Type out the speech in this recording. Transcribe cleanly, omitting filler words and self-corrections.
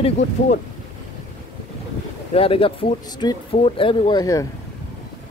Pretty good food. Yeah, they got food, street food everywhere here.